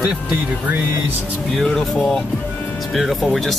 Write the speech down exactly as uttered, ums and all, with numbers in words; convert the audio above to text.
fifty degrees. It's beautiful. It's beautiful. We just